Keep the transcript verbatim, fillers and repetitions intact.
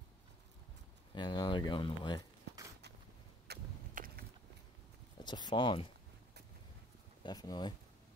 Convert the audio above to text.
Yeah, now they're going away. That's a fawn. Definitely.